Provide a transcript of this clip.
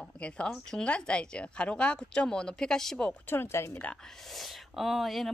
그래서 중간 사이즈 가로가 9.5, 높이가 15, 9,000원짜리입니다. 얘는.